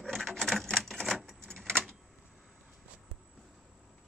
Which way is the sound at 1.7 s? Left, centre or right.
Centre.